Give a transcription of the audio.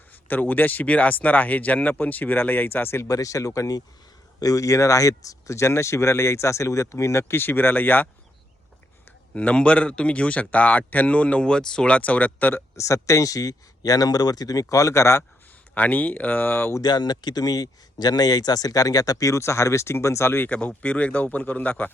तर उद्या शिबिर असणार आहे. ज्यांना पण शिबिराला यायचं असेल, बऱ्याचशा लोकांनी येणार आहेत, तर ज्यांना शिबिराला यायचं असेल उद्या तुम्ही नक्की शिबिराला या. नंबर तुम्ही घेऊ शकता, 9890167487 या नंबरवरती तुम्ही कॉल करा आणि उद्या नक्की तुम्ही ज्यांना यायचं असेल, कारण की आता पेरूचं हार्वेस्टिंग पण चालू आहे का भाऊ? पेरू एकदा ओपन करून दाखवा.